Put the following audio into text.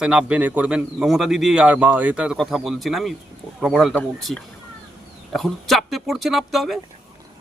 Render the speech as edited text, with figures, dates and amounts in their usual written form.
নামবেন, এ করবেন। মমতা দিদি আর বা এটার কথা বলছি না, আমি ওভারঅলটা বলছি। এখন চাপতে পড়ছে, নামতে হবে।